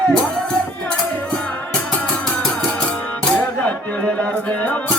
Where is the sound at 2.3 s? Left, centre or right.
Centre.